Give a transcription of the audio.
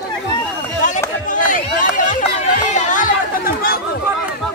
Dale que podés, ya llevas la mayoría, dale, que poco a poco.